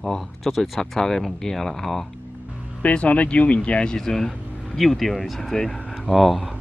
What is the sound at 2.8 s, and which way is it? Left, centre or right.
Speech, left.